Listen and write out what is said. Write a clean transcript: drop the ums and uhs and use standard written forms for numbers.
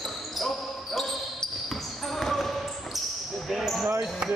Nice.